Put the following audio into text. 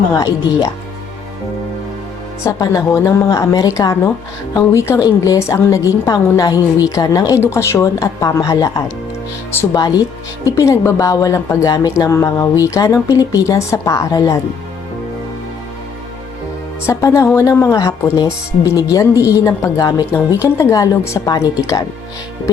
Mga ideya. Sa panahon ng mga Amerikano, ang wikang Ingles ang naging pangunahing wika ng edukasyon at pamahalaan. Subalit, ipinagbabawal ang paggamit ng mga wika ng Pilipinas sa paaralan. Sa panahon ng mga Hapones, binigyan diin ang paggamit ng wikang Tagalog sa panitikan.